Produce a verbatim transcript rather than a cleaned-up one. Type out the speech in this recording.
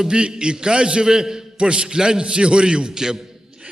Собі і Казєві по шклянці горілки.